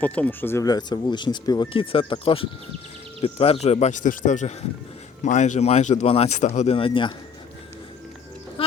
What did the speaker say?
По тому, що з'являються вуличні співаки, це також підтверджує, бачите, що це вже майже 12 година дня.